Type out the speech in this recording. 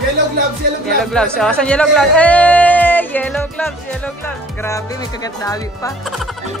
Yellow gloves, yellow gloves. Yellow gloves. Oh, saan yellow gloves? Eh, yellow gloves, yellow gloves. Grabe, may kagat labi pa.